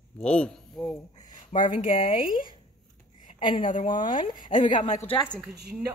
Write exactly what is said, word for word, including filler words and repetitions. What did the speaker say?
Whoa. Whoa. Marvin Gaye. And another one. And we got Michael Jackson, because you know.